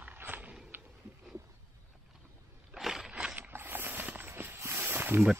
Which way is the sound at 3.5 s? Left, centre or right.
Right.